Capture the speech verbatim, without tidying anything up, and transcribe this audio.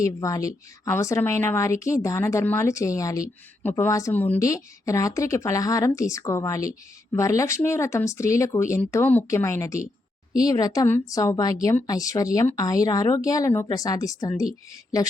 ఇవ్వాలి. అవసరమైన వారికి దాన ధర్మాలు చేయాలి. ఉపవాసం ఉండి రాత్రికి ఫలహారం తీసుకోవాలి. వరలక్ష్మి వ్రతం స్త్రీలకు ఎంతో ముఖ్యమైనది. ఈ వ్రతం సౌభాగ్యం, ఐశ్వర్యం, ఆయురారోగ్యాలను ప్రసాదిస్తుంది.